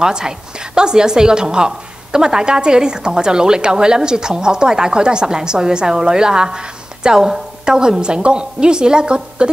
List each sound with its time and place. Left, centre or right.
0.0 s a woman's voice: centre